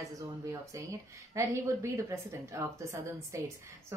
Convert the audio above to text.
His own way of saying it, that he would be the president of the southern states. So.